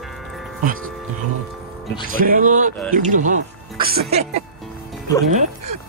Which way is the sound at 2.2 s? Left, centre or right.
Right.